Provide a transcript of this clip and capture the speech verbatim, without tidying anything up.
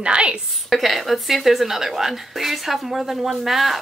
Nice. Okay, let's see if there's another one. Please have more than one map.